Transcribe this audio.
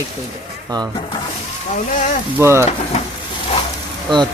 हां, बर.